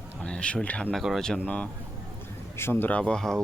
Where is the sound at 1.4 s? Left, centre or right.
Centre.